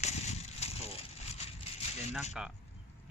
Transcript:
そう。で、なんか。